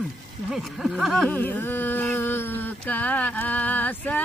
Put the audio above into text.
Ka.